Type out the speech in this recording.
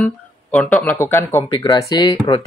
untuk melakukan konfigurasi routing.